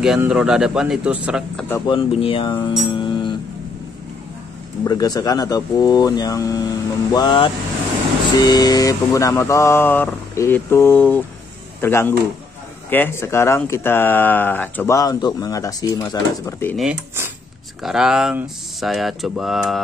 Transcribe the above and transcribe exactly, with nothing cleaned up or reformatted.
Bagian roda depan itu serak ataupun bunyi yang bergesekan ataupun yang membuat si pengguna motor itu terganggu. Oke, sekarang kita coba untuk mengatasi masalah seperti ini. Sekarang saya coba.